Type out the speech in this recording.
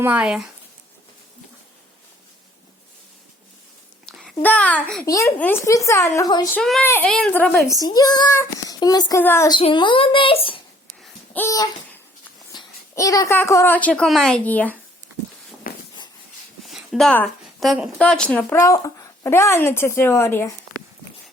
Має. Да, він не спеціально хоче, що він зробив всі діла, і ми сказали, що він молодець. І така, коротше, комедія. Да, так точно, реально ця теорія.